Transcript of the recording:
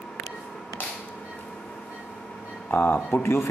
Put your